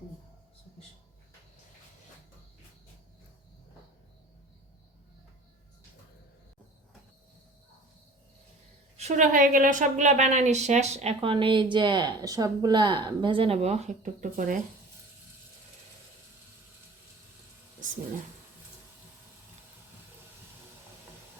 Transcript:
শুরু হয়ে গেল, সবগুলা বানানি শেষ। এখন এই যে সবগুলা ভেজে নেব একটু একটু করে। বিসমিল্লাহ।